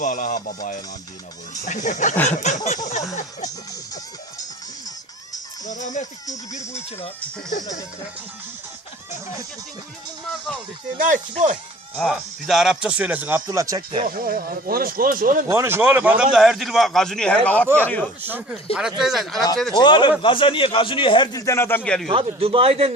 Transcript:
Allah'a babayın amcığına koysun. La rahmetlik durdu bir bu içi la. Memlekette. Memleketin gülü bunlar kaldı. Nice boy. Ha, bir de Arapça söylesin Abdullah, çek de. Konuş konuş oğlum. Konuş oğlum, adam da her dil var, kazanıyor, her kavat geliyor. Arapçayı da çek. Oğlum kazanıyor kazanıyor, her dilden adam geliyor. Abi Dubai'den.